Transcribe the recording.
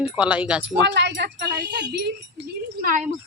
কলাই গাছ। কলাই গাছ, কলাই গাছ, বিনস, বিনস নয়।